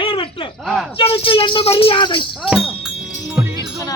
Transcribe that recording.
பெயர் பெற்று எனக்கு என்ன மரியாதை?